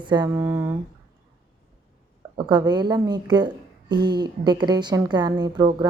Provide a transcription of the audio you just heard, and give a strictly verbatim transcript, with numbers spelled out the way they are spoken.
చేసాము. ఒకవేళ మీకు ఈ డెకరేషన్ కానీ ప్రోగ్రామ్.